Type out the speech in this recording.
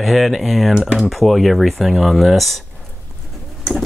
Ahead and unplug everything on this.